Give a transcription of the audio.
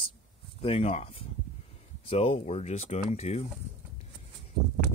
thing off. So we're just going to